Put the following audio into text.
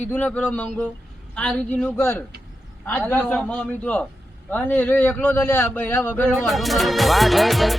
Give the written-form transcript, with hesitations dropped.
કીધું ને પેલો મંગો આ રીતિનું ઘર. આ જ ઘર છે. મમ્મી તો અને એ રહ્યો એકલો જ અલ્યા, બૈરા વગરનો વાઢો મારો. વાહ જય.